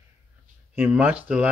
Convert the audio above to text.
He matched the